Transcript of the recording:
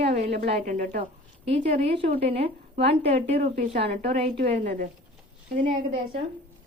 Available ആയിട്ടുണ്ട് കേട്ടോ. ഈ ചെറിയ ഷൂട്ടിന് 130 റുപ്പീസ് ആണ് കേട്ടോ റേറ്റ് വരുന്നത്. ഇതിന് ഏകദേശം